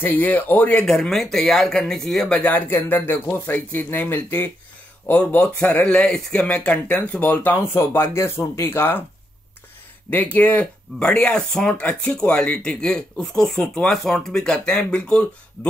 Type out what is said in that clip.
चाहिए और ये घर में तैयार करनी चाहिए। बाजार के अंदर देखो सही चीज नहीं मिलती और बहुत सरल है। इसके मैं कंटेंट्स बोलता हूँ सौभाग्य शुंठी का। देखिए बढ़िया सौंठ अच्छी क्वालिटी की, उसको सुतवा सौंठ भी कहते हैं, बिल्कुल।